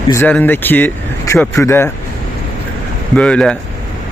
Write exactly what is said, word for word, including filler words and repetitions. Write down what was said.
Üzerindeki köprüde böyle.